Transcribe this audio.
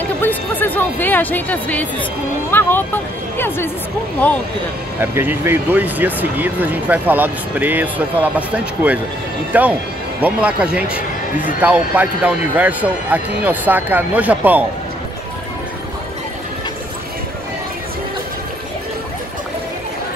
Então por isso que vocês vão ver a gente às vezes com uma roupa e às vezes com outra. É porque a gente veio 2 dias seguidos, a gente vai falar dos preços, vai falar bastante coisa. Então, vamos lá com a gente visitar o Parque da Universal aqui em Osaka, no Japão.